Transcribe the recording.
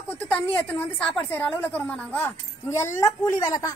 குத்து தண்ணி ஏத்துன்னு வந்து சாப்பாடு செய்யற அளவுல இருக்கிறோமா நாங்க. இங்க எல்லாம் கூலி வேலை தான்.